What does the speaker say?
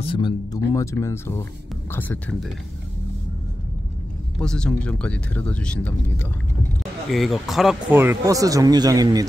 갔으면 눈 맞으면서 갔을 텐데 버스 정류장까지 데려다 주신답니다. 여기가 카라콜 버스 정류장입니다.